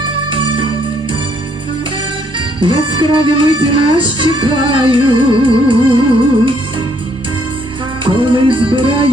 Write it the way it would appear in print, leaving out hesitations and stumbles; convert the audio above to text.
Яскраві миті нас чекають, коли збирають.